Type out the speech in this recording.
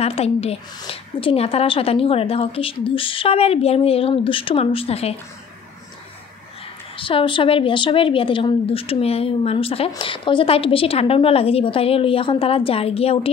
তাইনরে, বুঝছো নি? আর তারা শয়তানি করে, দেখো কি সবের বিয়ার মধ্যে এরকম দুষ্টু মানুষ থাকে। সবের বিয়াত এরকম দুষ্টু মেয়ে মানুষ থাকে। তো ওই যে তাই একটু বেশি ঠান্ডা উন্ডা লাগি যাইব, তাইরে লইয়া এখন তারা যার গিয়া উঠি।